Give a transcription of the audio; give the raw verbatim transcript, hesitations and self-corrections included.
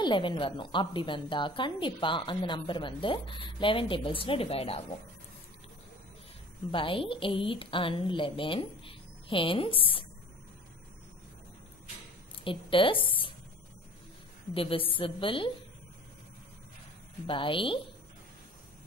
Eleven வரணும். அப்படி வந்தால் கண்டிப்பாக அந்த நம்பர் வந்து லெவன் டேபிள்ஸில் டிவைட் ஆகும். By eight and eleven, hence it is divisible by.